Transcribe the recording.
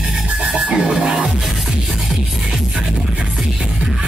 (no speech)